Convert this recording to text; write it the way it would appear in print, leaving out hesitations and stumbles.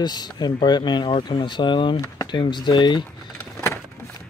And Batman Arkham Asylum, Doomsday.